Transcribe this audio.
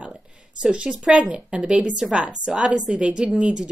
So she's pregnant and the baby survives. So obviously they didn't need to do